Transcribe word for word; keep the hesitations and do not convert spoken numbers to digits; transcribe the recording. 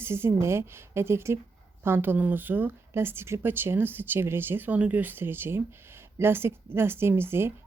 Sizinle etekli pantolonumuzu lastikli paçaya nasıl çevireceğiz onu göstereceğim. Lastik lastiğimizi.